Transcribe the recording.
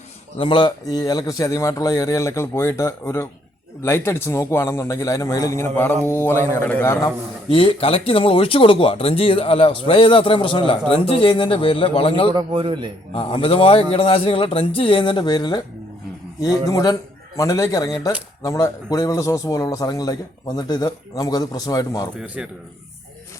നമ്മൾ ഈ ഏലകൃഷി അധികമായിട്ടുള്ള ഏരിയകളിലൊക്കെ പോയിട്ട് ഒരു ലൈറ്റ് അടിച്ച് നോക്കുകയാണെന്നുണ്ടെങ്കിൽ അതിന് മേളിൽ ഇങ്ങനെ പാട പോലെ ഇങ്ങനെ കിടക്കും. കാരണം ഈ കലക്കി നമ്മൾ ഒഴിച്ചു കൊടുക്കുക, ഡ്രഞ്ച് ചെയ്ത് അല്ല സ്പ്രേ ചെയ്താൽ അത്രയും പ്രശ്നമില്ല. ഡ്രഞ്ച് ചെയ്യുന്നതിന്റെ പേരിൽ വളങ്ങൾ, അമിതമായ കീടനാശിനികൾ ഡ്രഞ്ച് ചെയ്യുന്നതിന്റെ പേരിൽ ഈ ഇത് മുഴുവൻ മണ്ണിലേക്ക് ഇറങ്ങിയിട്ട് നമ്മുടെ കുടിവെള്ള സോഴ്സ് പോലുള്ള സ്ഥലങ്ങളിലേക്ക് വന്നിട്ട് ഇത് നമുക്കത് പ്രശ്നമായിട്ട് മാറും. തീർച്ചയായിട്ടും.